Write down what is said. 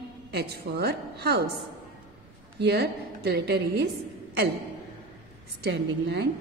H for house. Here the letter is L. Standing line.